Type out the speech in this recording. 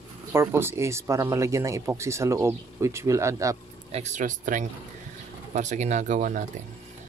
Purpose is para malagyan ng epoxy sa loob, which will add up extra strength para sa ginagawa natin.